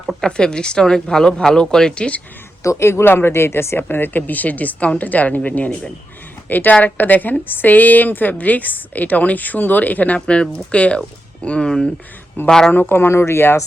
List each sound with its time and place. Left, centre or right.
0.2 s speech: centre
2.6 s speech: left
3.8 s a woman's voice: left
6.5 s a woman's voice: left
10.2 s a woman's voice: centre
12.9 s speech: left